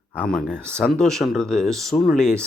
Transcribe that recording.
ஆமாங்க, சந்தோஷன்றது சூழ்நிலையை.